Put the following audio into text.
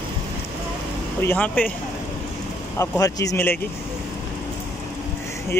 और यहाँ पे आपको हर चीज़ मिलेगी। ये।